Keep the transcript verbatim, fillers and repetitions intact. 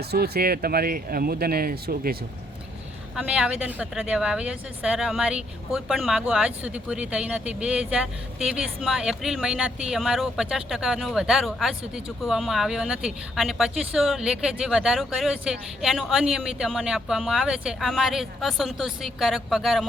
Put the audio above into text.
શું છે તમારી અ, મુદ્દાને શું કહેશો? અમે આવેદનપત્ર દેવા આવ્યા છીએ સર. અમારી કોઈ પણ માગો આજ સુધી પૂરી થઈ નથી. બે હજાર ત્રેવીસમાં એપ્રિલ મહિનાથી અમારો પચાસ ટકાનો વધારો આજ સુધી ચૂકવવામાં આવ્યો નથી અને પચીસો લેખે જે વધારો કર્યો છે એનો અનિયમિત અમને આપવામાં આવે છે. અમારે અસંતોષકારક પગાર.